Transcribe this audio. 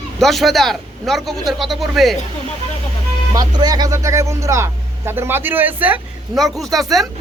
10 feather নর কবুতর কত পড়বে? মাত্র 1000 টাকায় বন্ধুরা। যাদের মাদি রয়েছে নর খুঁজতেছেন।